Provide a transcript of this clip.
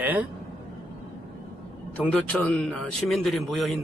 동두천 시민들이 모여있는.